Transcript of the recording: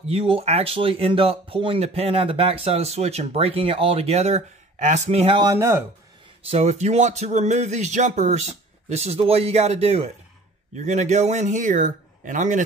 You will actually end up pulling the pin out of the back side of the switch and breaking it all together. Ask me how I know. So if you want to remove these jumpers, this is the way you got to do it. You're going to go in here, and I'm going to